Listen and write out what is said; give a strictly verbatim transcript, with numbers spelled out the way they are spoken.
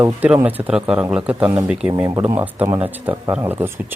உத்திரம் நட்சத்திரக்காரங்களுக்கு தன்னம்பிக்கை மேம்படும். அஸ்தம நட்சத்திரக்காரங்களுக்கு சுவிட்ச்.